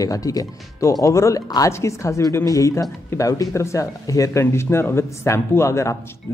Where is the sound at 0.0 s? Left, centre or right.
Left.